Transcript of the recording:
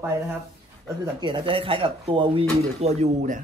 ไปนะครับ ก็คือสังเกตนะจะคล้ายๆกับตัว V หรือตัว U เนี่ย